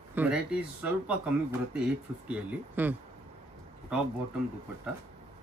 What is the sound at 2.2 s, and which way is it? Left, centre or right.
Speech, centre.